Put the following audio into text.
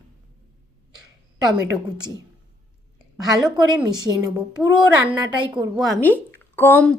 Tomato কুচি। ভালো করে মিশিয়ে নেব। পুরো রান্নাটাই করব আমি কম।